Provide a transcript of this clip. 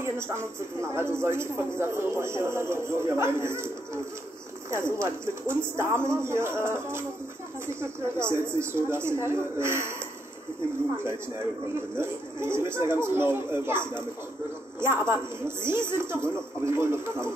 Hier nichts anderes zu tun haben. Also solche von dieser Firma hier oder so. So, wir haben einiges zu tun. Ja, sowas mit uns Damen hier. Ist ja jetzt nicht so, dass Sie hier mit einem Blumenkleidchen hergekommen sind, ne? Sie wissen ja ganz genau, was Sie damit. Ja, aber Sie sind doch. Aber Sie wollen doch.